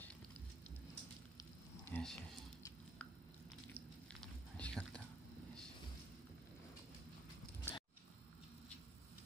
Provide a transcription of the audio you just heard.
よしよし。美味しかった。よし。